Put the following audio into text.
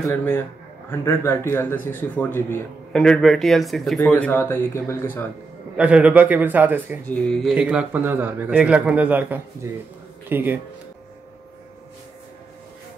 Colour में है, 100 battery health, 64 GB है। 100 battery health, 64 GB के साथ है ये, केबल के साथ। अच्छा, डब्बा केबल साथ है इसके। जी, ये 1,15,000 रुपये का। 1,15,000 का। जी। ठीक है।